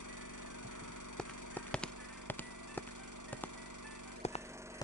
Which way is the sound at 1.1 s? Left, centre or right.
Centre.